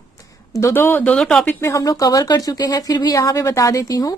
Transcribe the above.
दो दो टॉपिक में हम लोग कवर कर चुके हैं, फिर भी यहाँ पे बता देती हूँ।